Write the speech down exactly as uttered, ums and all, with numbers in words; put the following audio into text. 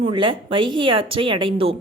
உள்ள வைகை ஆற்றை அடைந்தோம்.